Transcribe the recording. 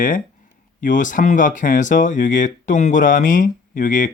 요 삼각형에서 여기에 동그라미, 여기에.